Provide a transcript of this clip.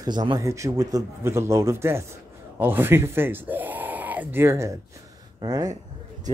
Because I'm gonna hit you with the load of death all over your face. Deerhead. All right?